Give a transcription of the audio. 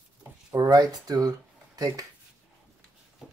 Alright to take.